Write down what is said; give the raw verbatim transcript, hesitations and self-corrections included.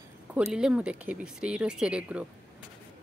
ଖୋଲିଲେ ମୁଁ ଦେଖେଇବି। ଶ୍ରୀର ସେରେଗ୍ରୋ।